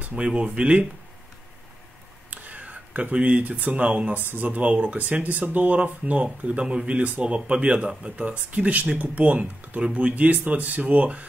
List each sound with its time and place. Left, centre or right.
0.0 s speech: right
2.3 s speech: right